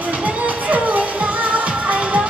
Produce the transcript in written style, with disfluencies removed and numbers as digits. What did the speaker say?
Into it now. I know.